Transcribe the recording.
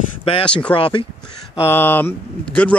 Bass and crappie. Good.